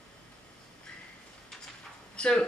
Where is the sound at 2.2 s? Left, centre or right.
Centre.